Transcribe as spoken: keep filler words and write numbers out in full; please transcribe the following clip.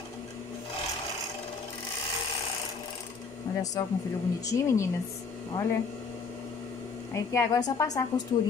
Olha só como ficou bonitinho, meninas. Olha. Aí aqui agora é só passar a costurinha.